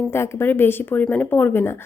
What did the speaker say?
কিন্তু একেবারে বেশি পরিমাণে পড়বে না।